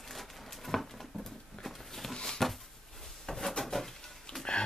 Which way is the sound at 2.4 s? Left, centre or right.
Centre.